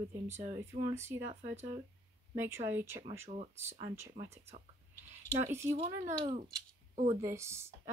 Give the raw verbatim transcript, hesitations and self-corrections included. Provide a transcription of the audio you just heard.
With him, so if you want to see that photo, make sure you check my shorts and check my TikTok. Now, if you want to know all this.